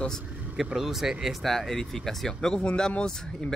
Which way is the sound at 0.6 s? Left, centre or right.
Centre.